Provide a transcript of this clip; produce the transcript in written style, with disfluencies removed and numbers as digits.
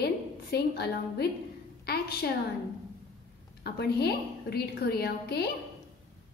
Sing along with action. आपण हे read करूया, ओके.